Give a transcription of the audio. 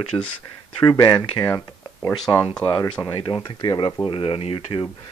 Which is through Bandcamp or SoundCloud or something. I don't think they have it uploaded on YouTube.